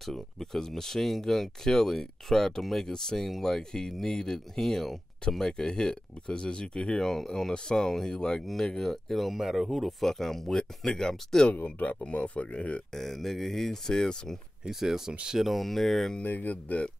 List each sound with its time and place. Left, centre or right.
0.0 s speech: centre
5.4 s speech: centre
11.6 s speech: left
12.9 s speech: centre
14.7 s speech: centre
16.3 s speech: left